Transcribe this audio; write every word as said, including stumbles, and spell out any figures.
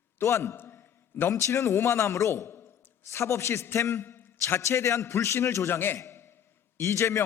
또한 넘치는 오만함으로 사법 시스템 자체에 대한 불신을 조장해 이재명.